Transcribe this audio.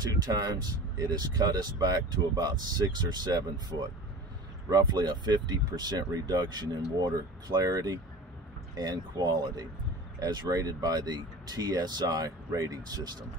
Two times, it has cut us back to about 6 or 7 foot, roughly a 50% reduction in water clarity and quality, as rated by the TSI rating system.